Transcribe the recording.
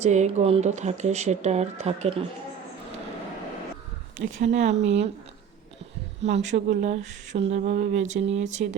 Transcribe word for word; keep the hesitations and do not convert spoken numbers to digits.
যে গন্ধ থাকে সেটা আর থাকে না। এখানে আমি মাংসগুলো সুন্দরভাবে ভেজে নিয়েছি।